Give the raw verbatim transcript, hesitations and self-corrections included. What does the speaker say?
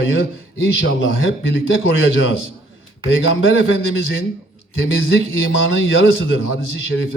İnşallah hep birlikte koruyacağız. Peygamber Efendimizin temizlik imanın yarısıdır hadisi şerifi.